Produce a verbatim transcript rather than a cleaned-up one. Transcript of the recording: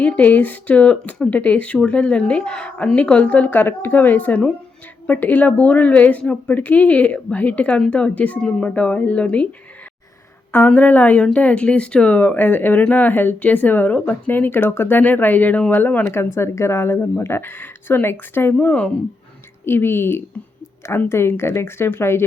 Taste అంటే taste చూడలేదండి, అన్ని కొలతలు కరెక్ట్గా వేసాను. బట్ ఇలా బూరెలు వేసినప్పటికీ బయటకు అంతా వచ్చేసింది అనమాట ఆయిల్లోని. ఆంధ్రాలో అయి ఉంటే అట్లీస్ట్ ఎవరైనా హెల్ప్ చేసేవారు. బట్ నేను ఇక్కడ ఒక్కదాన్నే ట్రై చేయడం వల్ల మనకు అంత సరిగ్గా రాలేదన్నమాట. So next time ఇవి అంతే, ఇంకా next time try.